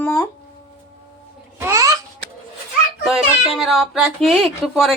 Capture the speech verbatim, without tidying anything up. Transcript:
তো এবার camera off রাখি, একটু পরে।